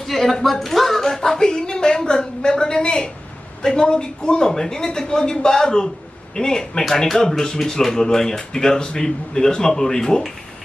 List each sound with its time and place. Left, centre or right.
0.0 s speech: centre